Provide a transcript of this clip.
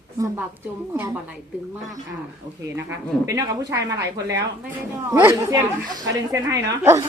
สะบักจมคอบ่าไหล่ตึงมากค่ะ โอเคนะคะ เป็นนอกกับผู้ชายมาหลายคนแล้ว ไม่ได้นอน เขาดึงเส้นให้เนาะ